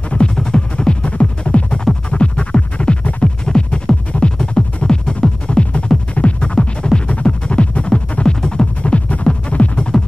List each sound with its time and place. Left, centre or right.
0.1 s music: centre